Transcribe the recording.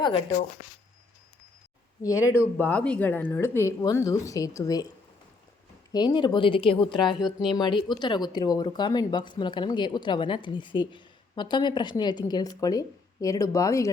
ಒಗಟು. ಎರಡು ಬಾವಿಗಳ ನಡುವೆ ಒಂದು ಸೇತುವೆ. ಏನಿರ್ಬೋದು ಇದಕ್ಕೆ ಉತ್ತರ? ಯೋಚನೆ ಮಾಡಿ. ಉತ್ತರ ಗೊತ್ತಿರುವವರು ಕಾಮೆಂಟ್ ಬಾಕ್ಸ್ ಮೂಲಕ ನಮಗೆ ಉತ್ತರವನ್ನು ತಿಳಿಸಿ. ಮತ್ತೊಮ್ಮೆ ಪ್ರಶ್ನೆ ಹೇಳ್ತೀನಿ, ಕೇಳಿಸ್ಕೊಳ್ಳಿ. ಎರಡು ಬಾವಿಗಳ.